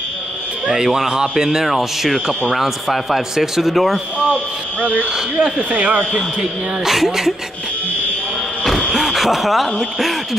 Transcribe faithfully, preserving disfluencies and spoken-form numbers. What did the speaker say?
Hey, you wanna hop in there? I'll shoot a couple rounds of five five six through the door. Oh, brother, your F F A R couldn't take me out if you wanted. Look, did